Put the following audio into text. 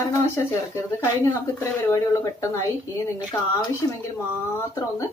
കാരണവശാൽ ചേർക്കരുത്. കഴിഞ്ഞ് നമുക്ക് ഇത്രയും പരിപാടിയുള്ളൂ, പെട്ടെന്നായി. ഇനി നിങ്ങൾക്ക് ആവശ്യമെങ്കിൽ മാത്രം ഒന്ന്